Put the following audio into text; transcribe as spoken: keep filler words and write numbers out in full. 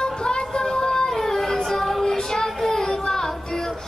Part the waters, I wish I could walk through.